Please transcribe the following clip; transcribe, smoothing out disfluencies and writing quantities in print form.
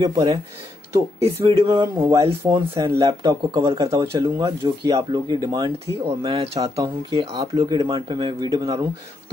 के ऊपर है। तो इस वीडियो में मैं mobile phones and laptop को कवर करता हुआ चलूंगा, जो कि आप लोगों की डिमांड थी और मैं चाहता हूं कि आप लोगों की डिमांड पे मैं वीडियो बना रहा हूं।